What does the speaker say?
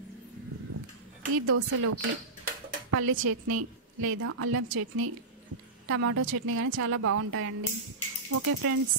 ఈ దోశలోకి పల్లి చట్నీ లేదా అల్లం చట్నీ, టమాటో చట్నీ కానీ చాలా బాగుంటాయండి. Okay friends.